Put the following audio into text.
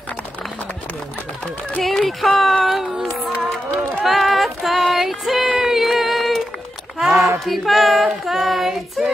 Here he comes. Birthday to you. Happy birthday to